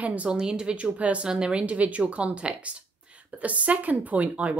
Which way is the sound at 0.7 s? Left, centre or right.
Right.